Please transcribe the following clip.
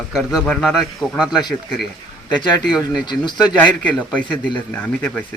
कर्ज भरणारा कोकणातला शेतकरी आहे, त्याच्यासाठी योजनेची नुसतं जाहीर केलं, पैसे दिलेच नाही. आम्ही ते पैसे.